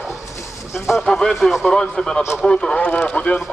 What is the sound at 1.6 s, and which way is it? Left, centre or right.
Speech, centre.